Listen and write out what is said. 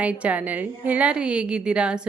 My channel. ಎಲ್ಲರೂ ಹೇಗಿದ್ದೀರಾ?